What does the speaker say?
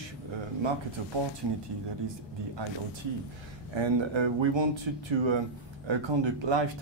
Market opportunity, that is the IoT. And we wanted to conduct.